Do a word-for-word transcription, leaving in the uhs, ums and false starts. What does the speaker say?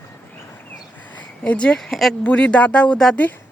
এই যে এক বুড়ি দাদা ও দাদি।